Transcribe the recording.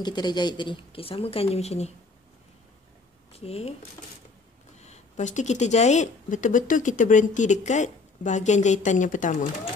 Kita dah jahit tadi. Okey, samakan je macam ni. Okey. Lepas tu kita jahit, betul-betul kita berhenti dekat bahagian jahitan yang pertama.